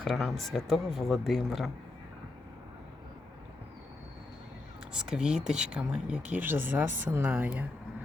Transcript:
Храм святого Володимира з квіточками, який вже засинає.